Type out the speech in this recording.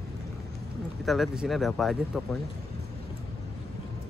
Kita lihat di sini ada apa aja tokonya.